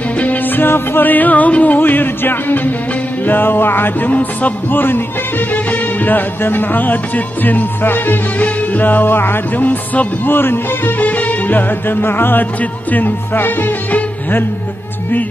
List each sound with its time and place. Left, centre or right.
0.2 s music: left
0.7 s music: left
4.1 s music: left
11.0 s music: left